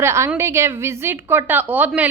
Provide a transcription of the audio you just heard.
ಅಂಗಡಿಗೆ ವಿಸಿಟ್ ಕೊಟ್ಟ ಹೋದ್ಮೇಲೆ.